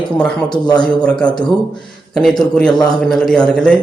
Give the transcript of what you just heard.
வரஹ்மத்துல்லாஹி வபரகாத்துஹு. கண்ணியத்திற்குரிய அல்லாஹ்வின் நல்லடியார்களே,